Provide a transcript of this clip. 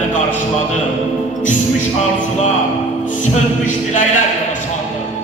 Qarşıladım. Küsmüş arzular, sönmüş diləklər yola saldım.